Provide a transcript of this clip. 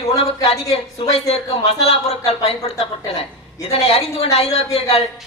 உணவுக்கு அதிக சுவை சேர்க்கும் மசாலா பொருட்கள் பயன்படுத்தப்பட்டன. இதனை அறிந்து கொண்ட ஐரோப்பியர்கள்